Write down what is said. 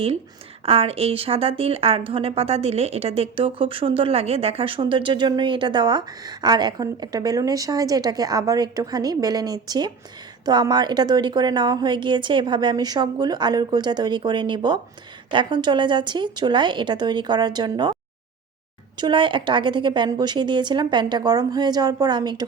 আর এই সাদা তিল আর ধনে পাতা দিলে এটা দেখতেও খুব সুন্দর লাগে, দেখার সৌন্দর্যের জন্যই এটা দেওয়া। আর এখন একটা বেলুনের সাহায্যে এটাকে আবার একটুখানি বেলে নিচ্ছি। তো আমার এটা তৈরি করে নেওয়া হয়ে গিয়েছে। এভাবে আমি সবগুলো আলুর কুলচা তৈরি করে নিব। তো এখন চলে যাচ্ছি চুলায় এটা তৈরি করার জন্য। চুলায় একটা আগে থেকে প্যান বসিয়ে দিয়েছিলাম। প্যানটা গরম হয়ে যাওয়ার পর আমি একটু